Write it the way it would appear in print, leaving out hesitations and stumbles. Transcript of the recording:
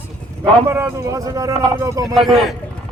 గంపరాజు వాసు గారు నాలుగో బహుమతి.